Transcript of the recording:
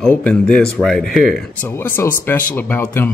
Open this right here. So what's so special about them